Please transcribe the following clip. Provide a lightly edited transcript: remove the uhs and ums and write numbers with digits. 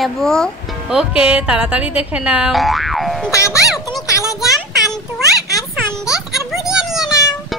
নেব। ওকে, তাড়াতাড়ি দেখে নাও। দাদা, তুমি কালো জাম, পান্তুয়া আর সন্দেশ আর ভুজিয়া নিয়ে নাও।